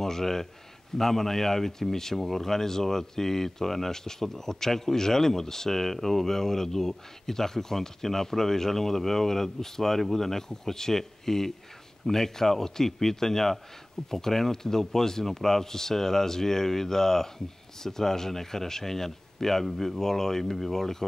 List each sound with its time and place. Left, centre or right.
0.0 s speech: centre